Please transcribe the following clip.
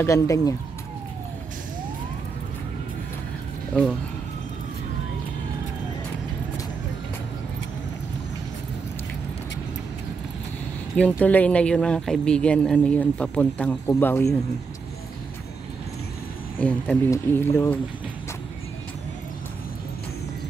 Ganda niya. Oh. Yung tulay na yun mga kaibigan, ano yun, papuntang Cubao yun. Ayan, tabing ilog.